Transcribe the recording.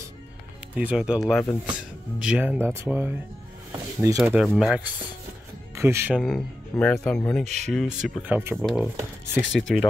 These are the 11th gen, that's why. These are their Maxcushion marathon running shoes, super comfortable, $63.